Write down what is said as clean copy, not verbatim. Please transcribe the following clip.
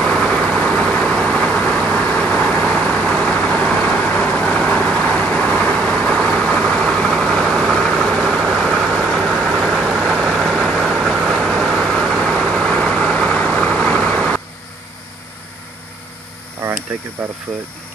All right, take it about a foot.